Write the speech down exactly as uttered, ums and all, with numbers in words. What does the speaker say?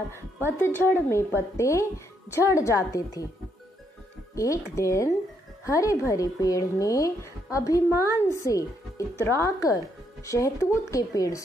पतझड़ में पत्ते झड़ जाते थे। एक दिन हरे भरे पेड़ ने अभिमान से इतराकर शहतूत के पेड़।